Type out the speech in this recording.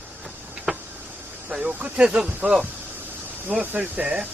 자, 요 끝에서부터 누웠을 때.